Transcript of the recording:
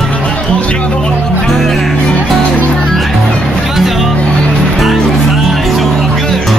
いきますよ。はい、最初はグー。